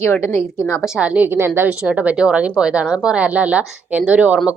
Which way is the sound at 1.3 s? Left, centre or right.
Right.